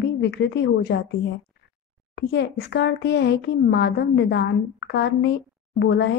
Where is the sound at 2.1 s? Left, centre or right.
Left.